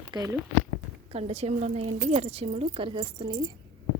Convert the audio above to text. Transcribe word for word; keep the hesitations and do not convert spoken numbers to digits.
కాయలు కండ చీమలు ఉన్నాయండి, ఎర్ర చీమలు కరిసేస్తున్నాయి.